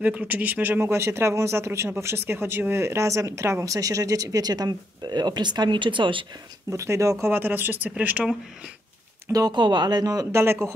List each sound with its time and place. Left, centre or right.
0.0 s speech: centre; by 3.7 s right
3.7 s speech: right
6.7 s speech: right
7.2 s speech: right
9.3 s speech: right
10.3 s speech: right